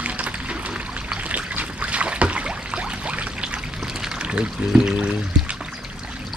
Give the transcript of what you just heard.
Oke.